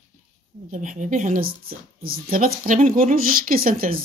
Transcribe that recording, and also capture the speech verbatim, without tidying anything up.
دابا حبايبي هنا زدت زدت دابا تقريبا نقولوا جوج كيسان تاع.